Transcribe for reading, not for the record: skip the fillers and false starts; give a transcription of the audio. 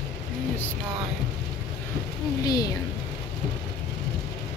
Не знаю. Ну, блин.